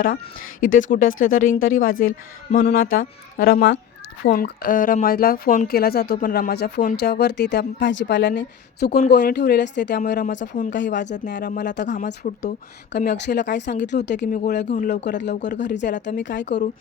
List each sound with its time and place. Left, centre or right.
0.6 s a woman's voice: left
15.2 s a woman's voice: left